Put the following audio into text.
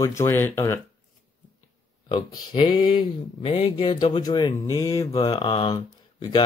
Jointed. Oh no. Okay, may get double jointed knee, but we got.